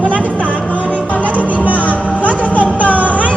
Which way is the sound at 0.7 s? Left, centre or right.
Left.